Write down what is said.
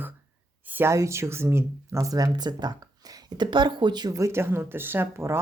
Сяючих змін, назвемо це так. І тепер хочу витягнути ще пораду.